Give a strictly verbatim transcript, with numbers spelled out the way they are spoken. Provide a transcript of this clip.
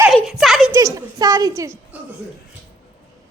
సాధించేసిన, సాధించేసిన.